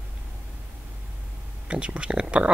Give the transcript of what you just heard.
Опять же, можно играть по.